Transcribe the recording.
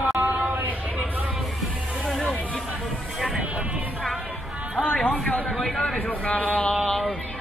はい、本家お宅はいかがでしょうか。